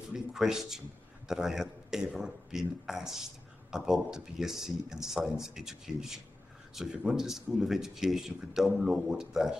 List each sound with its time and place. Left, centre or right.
0.1 s a man's voice: centre